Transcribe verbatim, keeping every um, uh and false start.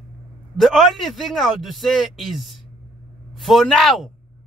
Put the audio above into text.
The only thing I would say is, for now,